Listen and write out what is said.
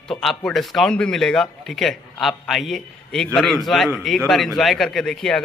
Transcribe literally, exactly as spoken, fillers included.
तो आपको डिस्काउंट भी मिलेगा, ठीक है। आप आइए एक बार एंजॉय एक बार एंजॉय करके देखिए।